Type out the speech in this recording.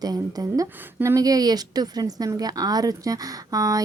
ಅಂತಂದು. ನಮಗೆ ಎಷ್ಟು ಫ್ರೆಂಡ್ಸ್, ನಮಗೆ 6.